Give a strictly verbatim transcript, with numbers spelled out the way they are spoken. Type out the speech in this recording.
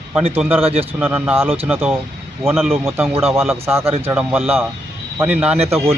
పని తొందరగా చేస్తున్నారన్న ఆలోచనతో ఓనర్లు మొత్తం కూడా వాళ్ళకు సహకరించడం వల్ల పని నాణ్యత.